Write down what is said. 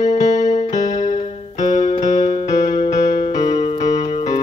(no speech)